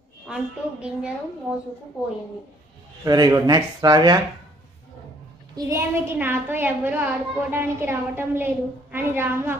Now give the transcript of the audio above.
అంటూ గింజను మోసుకుపోయింది. Very good. Next Sravya. ఇదేమిటి, నాతో ఎవ్వరూ ఆడుకోవడానికి రావటం లేదు అని రాము.